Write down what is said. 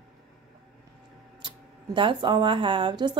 That's all I have. Just